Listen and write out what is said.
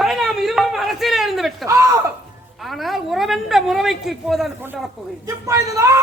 நாம் இருவரும் அரசியலே இருந்து விட்டோம். ஆனால் உறவென்ற முறைமைக்கு இப்போதான் கொண்டாடப் போகிறேன். இப்ப இதுதான்.